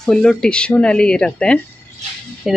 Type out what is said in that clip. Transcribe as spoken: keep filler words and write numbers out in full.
Full ಟಿಶ್ಯೂನಲ್ಲಿ ಇರುತ್ತೆ.